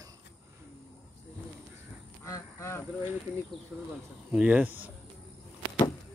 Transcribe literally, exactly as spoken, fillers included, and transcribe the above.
Otherwise कितनी खूबसूरत बन सकती। यस।